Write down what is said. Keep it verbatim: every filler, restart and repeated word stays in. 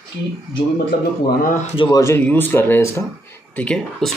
कि जो भी मतलब जो पुराना जो वर्जन यूज़ कर रहे हैं इसका, ठीक है, उस।